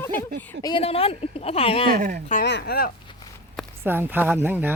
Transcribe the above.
ไปยืนตรงนั้นแล้วถ่ายมา ถ่ายมาแล้ว สร้างภาพนักหนา